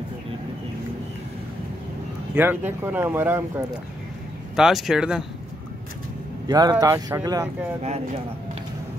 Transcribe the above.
यार। देखो ना, हम आराम कर रहा। ताश खेलते हैं यार, ताश छक लिया। मैं नहीं जाना।